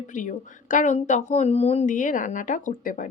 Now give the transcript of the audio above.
প্রিয়, কারণ তখন মন দিয়ে রান্নাটা করতে পারি।